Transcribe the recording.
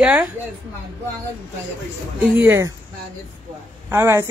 Yeah? Yes, man. Go and look at your Yeah. Man, it's All right.